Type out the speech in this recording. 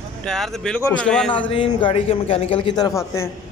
Tyre तो बिल्कुल। उसके बाद नाजरीन, गाड़ी के मैकेनिकल की तरफ आते हैं।